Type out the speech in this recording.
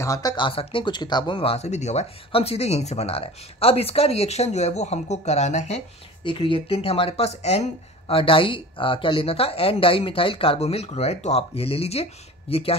यहाँ तक आ सकते हैं, कुछ किताबों में वहां से भी दिया हुआ है, हम सीधे यहीं से बना रहे हैं। अब इसका रिएक्शन जो है वो हमको कराना है। एक रिएक्टेंट है हमारे पास एन डाई, क्या लेना था, N di methyl carbonyl chloride, तो आप ये ले लीजिए। ये क्या